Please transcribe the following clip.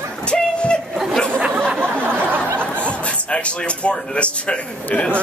Ting! That's actually important to this trick. It is.